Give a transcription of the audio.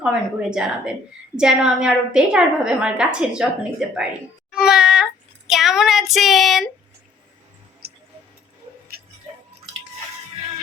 Comment করে জানাবেন, যেন আমি আরো বেটারভাবে আমার গাছের যত্ন নিতে পারি। মা কেমন আছেন?